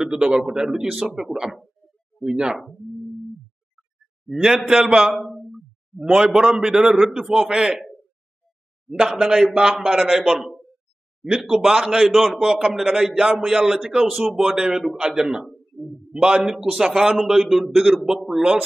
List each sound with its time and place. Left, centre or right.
0.0 s a man's voice: centre
4.3 s a man's voice: centre
5.1 s a sound: centre
5.5 s a man's voice: centre
8.8 s a man's voice: centre
15.7 s a man's voice: right
16.1 s a man's voice: centre